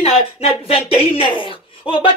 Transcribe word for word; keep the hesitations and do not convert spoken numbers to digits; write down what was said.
na, na vingt et une heures.